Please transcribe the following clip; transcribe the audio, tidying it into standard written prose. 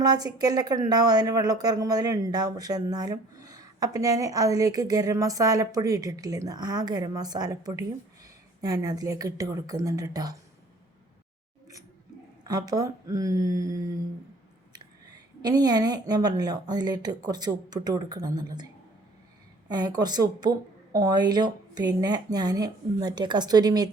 ആ ചിക്കനിലൊക്കെ ഉണ്ടാവും, അതിന് വെള്ളമൊക്കെ ഇറങ്ങുമ്പോൾ അതിലുണ്ടാവും. പക്ഷെ എന്നാലും അപ്പം ഞാൻ അതിലേക്ക് ഗരം മസാലപ്പൊടി ഇട്ടിട്ടില്ലെന്ന്, ആ ഗരം മസാലപ്പൊടിയും ഞാൻ അതിലേക്ക് ഇട്ട് കൊടുക്കുന്നുണ്ട് കേട്ടോ. അപ്പോൾ ഇനി ഞാൻ പറഞ്ഞല്ലോ അതിലേക്ക് കുറച്ച് ഉപ്പിട്ട് കൊടുക്കണം എന്നുള്ളത്. കുറച്ച് ഉപ്പും ഓയിലും പിന്നെ ഞാൻ മറ്റേ കസ്തൂരി മേത്തി.